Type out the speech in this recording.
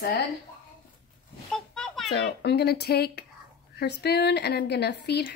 Said. So I'm gonna take her spoon and I'm gonna feed